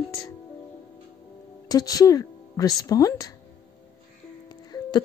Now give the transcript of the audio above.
Did she respond? The